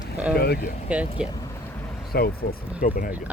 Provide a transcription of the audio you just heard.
Køge. Køge. South of Copenhagen.